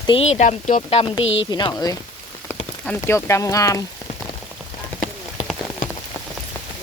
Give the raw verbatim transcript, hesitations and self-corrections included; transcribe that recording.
ตีดำจบดำดีพี่น้องเอ้ย ดำจบดำงาม